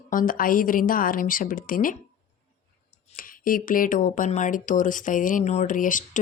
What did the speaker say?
ಒಂದು 5ರಿಂದ 6 ನಿಮಿಷ ಬಿಡ್ತೀನಿ. ಈಗ ಪ್ಲೇಟ್ ಓಪನ್ ಮಾಡಿ ತೋರಿಸ್ತಾ ಇದ್ದೀನಿ ನೋಡಿರಿ ಎಷ್ಟು.